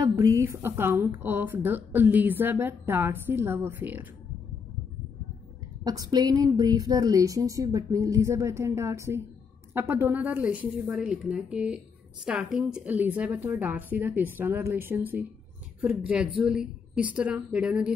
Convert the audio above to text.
A brief account of the Elizabeth Darcy love affair. Explain in brief the relationship between Elizabeth and Darcy. آپاں دوناں دا ریلیشن ship بارے لکھنا ہے کہ سٹارٹنگ چ الزبتھ اور ڈارسی دا کس طرح دا ریلیشن سی، فیر گریجوئلی کس طرح جیہڑے اوہناں دی۔